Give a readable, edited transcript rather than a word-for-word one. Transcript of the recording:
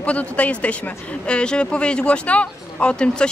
Po to tutaj jesteśmy, żeby powiedzieć głośno o tym, co